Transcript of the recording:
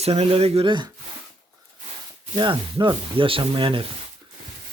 Senelere göre yani normal yaşanmayan ev.